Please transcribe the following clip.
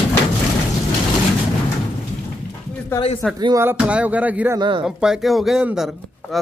इस तरह ये शटरिंग वाला प्लाई वगैरह गिरा ना, हम पैके हो गए अंदर।